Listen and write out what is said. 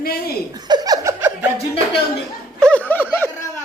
గజ్జున్నట్టే ఉంది. దగ్గర.